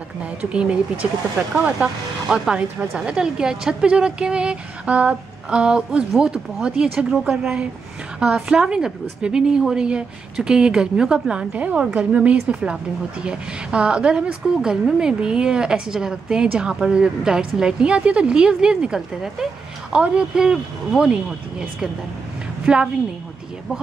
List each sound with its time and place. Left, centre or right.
0.5 s a woman's voice: centre